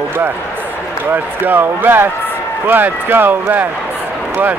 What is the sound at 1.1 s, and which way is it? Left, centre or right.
Speech, right.